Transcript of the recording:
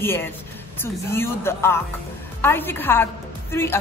Years to build the ark. Isaac had three.